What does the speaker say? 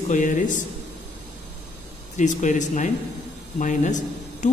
Square is 3 square is 9 minus 2.